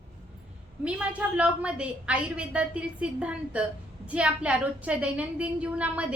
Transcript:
मी माझ्या ब्लॉगमध्ये आयुर्वेदातील सिद्धांत जे आपल्या रोजच्या दैनंदिन जीवनामध्ये.